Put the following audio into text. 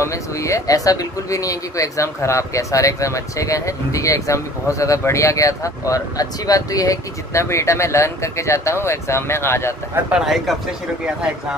Performance हुई है। ऐसा बिल्कुल भी नहीं है कि कोई एग्जाम खराब गया, सारे एग्जाम अच्छे गए हैं। हिंदी के एग्जाम भी बहुत ज़्यादा बढ़िया गया था और अच्छी बात तो ये है कि जितना भी डेटा मैं लर्न करके जाता हूँ वो एग्जाम में आ जाता है। और पढ़ाई कब से शुरू किया था एग्जाम?